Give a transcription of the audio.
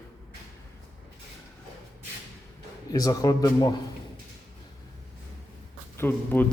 І заходимо. Тут буде.